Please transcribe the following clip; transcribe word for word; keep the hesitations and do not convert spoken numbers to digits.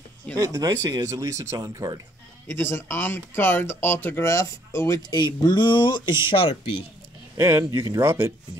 You know. Hey, the nice thing is, at least it's on card. It is an on-card autograph with a blue Sharpie. And you can drop it.